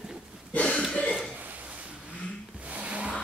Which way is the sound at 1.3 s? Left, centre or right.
Right.